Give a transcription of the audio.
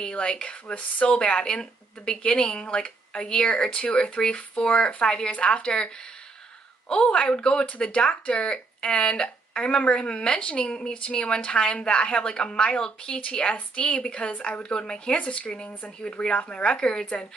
Like, was so bad. In the beginning, like a year or 2 or 3, 4, 5 years after, oh, I would go to the doctor, and I remember him mentioning to me one time that I have like a mild PTSD because I would go to my cancer screenings and he would read off my records, and